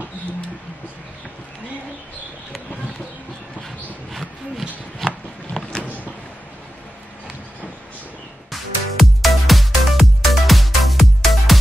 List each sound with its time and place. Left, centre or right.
4.1 s roaring cats: centre
5.5 s vehicle: left
8.5 s music: centre